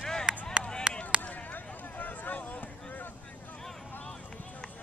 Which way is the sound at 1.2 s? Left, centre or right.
Left.